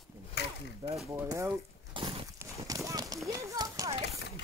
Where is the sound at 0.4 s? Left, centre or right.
Left.